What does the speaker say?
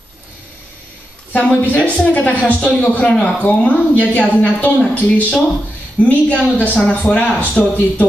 Θα μου επιτρέψετε να καταχραστώ λίγο χρόνο ακόμα, γιατί αδυνατό να κλείσω, μην κάνοντας αναφορά στο ότι το